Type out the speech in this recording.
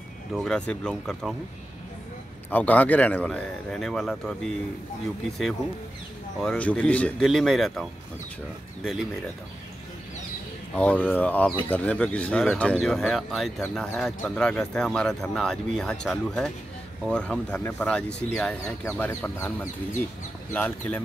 डोगरा से बिलोंग करता हूँ। आप कहाँ के रहने वाले हैं? मैं रहने वाला तो अभी यूपी से हूँ और दिल्ली में ही रहता हूँ। अच्छा, दिल्ली में ही रहता हूँ। और आप धरने पे किस लिए बैठे हैं? हम जो है आज धरना है, आज 15 अगस्त है, हमारा धरना आज भी यहाँ चालू है और हम धरने पर आज इसीलिए आए हैं कि हमारे प्रधानमंत्री जी लाल किले।